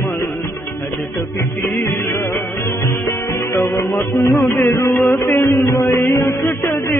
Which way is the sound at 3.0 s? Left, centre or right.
Left.